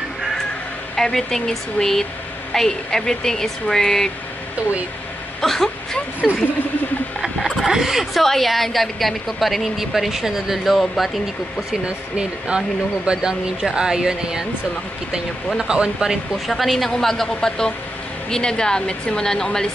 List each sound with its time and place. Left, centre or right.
0.9 s a woman's voice: centre
5.4 s a woman's voice: centre
7.2 s boat: centre
8.2 s a woman's voice: centre
11.8 s speech: right
15.7 s speech: centre
16.4 s a woman's voice: centre